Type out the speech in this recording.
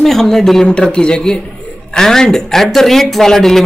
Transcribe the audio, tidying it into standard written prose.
में हमने डिलिमिटर की जगह and at the rate वाला।